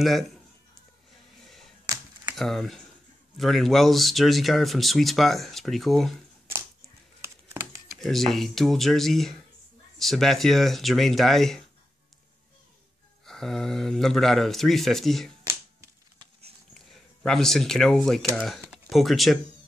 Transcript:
That. Vernon Wells jersey card from Sweet Spot. It's pretty cool. There's a dual jersey, Sabathia Jermaine Dye, numbered out of 350. Robinson Cano, like a poker chip.